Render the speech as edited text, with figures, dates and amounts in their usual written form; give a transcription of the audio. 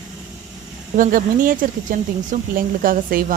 இவங்க miniature kitchen திங்ஸும் பிள்ளைங்களுக்காக செய்வாங்க.